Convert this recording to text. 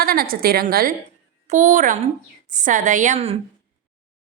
நட்சத்திரங்கள் பூரம், சதயம்.